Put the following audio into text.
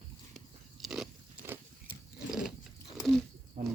มัน